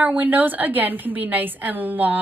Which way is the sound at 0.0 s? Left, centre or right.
Right.